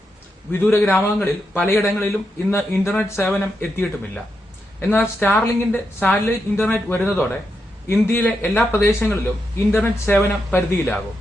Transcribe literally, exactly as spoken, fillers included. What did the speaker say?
വിദൂര ഗ്രാമങ്ങളിൽ പലയിടങ്ങളിലും ഇന്ന് ഇന്റർനെറ്റ് സേവനം എത്തിയിട്ടുമില്ല. എന്നാൽ സ്റ്റാർലിങ്കിന്റെ സാറ്റലൈറ്റ് ഇന്റർനെറ്റ് വരുന്നതോടെ ഇന്ത്യയിലെ എല്ലാ പ്രദേശങ്ങളിലും ഇന്റർനെറ്റ് സേവനം പരിധിയിലാകും.